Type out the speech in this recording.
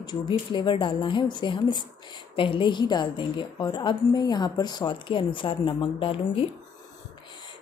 जो भी फ्लेवर डालना है उसे हम इस पहले ही डाल देंगे। और अब मैं यहाँ पर स्वाद के अनुसार नमक डालूँगी।